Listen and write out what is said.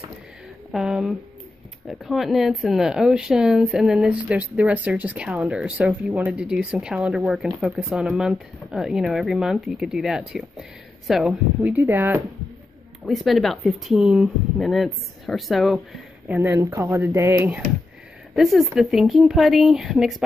The continents and the oceans, and then there's the rest are just calendars. So if you wanted to do some calendar work and focus on a month, you know, every month, you could do that too. So we do that. We spend about 15 minutes or so and then call it a day. This is the Thinking Putty mixed by